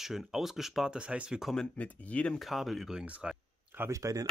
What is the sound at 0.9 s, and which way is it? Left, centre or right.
Speech, centre.